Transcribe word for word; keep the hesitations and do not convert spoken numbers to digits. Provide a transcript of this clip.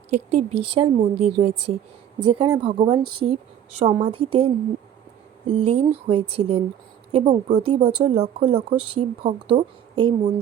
একটি বিশাল মন্দির রয়েছে, যেখানে ভগবান শিব সমাধিতে লীন হয়েছিলেন এবং প্রতি বছর লক্ষ লক্ষ শিব ভক্ত এই মন্দির।